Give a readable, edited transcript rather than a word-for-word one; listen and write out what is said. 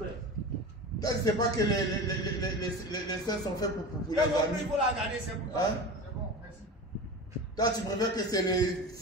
Toi, tu sais pas que les seins sont faits pour les amis. Il faut la garder, c'est pour toi. Hein? C'est bon, merci. Toi, tu préfères que c'est les.